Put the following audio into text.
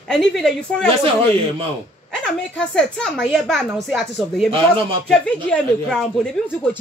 And even the Euphoria Yɛ sɛ hɔ yɛ ma o. Ɛna meka sɛ time a yɛba announce Artist of the Year, because hwɛ VGMA koraa mpo na ebi mu ti kɔ.